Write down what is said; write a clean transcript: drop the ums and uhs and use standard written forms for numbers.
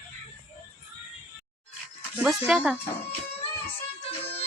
बसत्या का?